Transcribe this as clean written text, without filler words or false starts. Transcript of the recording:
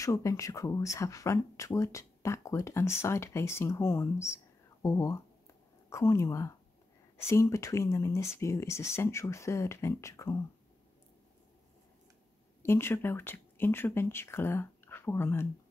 Lateral ventricles have frontward, backward, and side-facing horns, or cornua. Seen between them in this view is the central third ventricle. Intraventricular foramen.